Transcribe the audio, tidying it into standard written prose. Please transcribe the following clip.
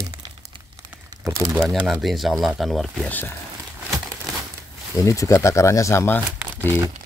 Pertumbuhannya nanti insya Allah akan luar biasa. Ini juga takarannya sama di.